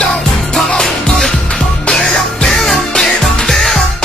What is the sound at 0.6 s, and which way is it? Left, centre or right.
Music, centre.